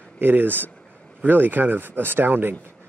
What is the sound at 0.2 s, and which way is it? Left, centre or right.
Speech, right.